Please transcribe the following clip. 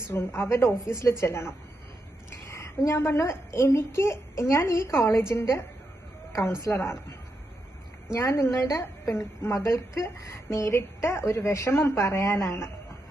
Room, അവരുടെ ഓഫീസിൽ ചെല്ലണം. ഞാൻ പറഞ്ഞു, ഞാൻ ഈ കോളേജിന്റെ കൗൺസിലറാണ്, ഞാൻ നിങ്ങളുടെ മകൾക്ക് നേരിട്ട ഒരു വിഷമം പറയാനാണ്.